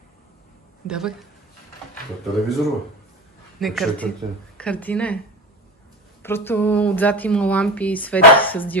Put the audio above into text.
Да, бе. Това е телевизор, бе. Не, картина. Картина е. Просто отзад има лампи и свети с.